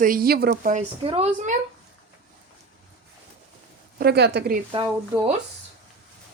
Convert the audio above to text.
Це європейський розмір. Regatta Grid Outdoors.